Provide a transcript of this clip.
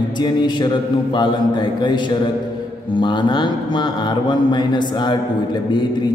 નીચેની શરતનું પાલન થાય. કઈ શરત? માનાંકમાં R1 minus R2 એટલે બે ત્રિજ્યા.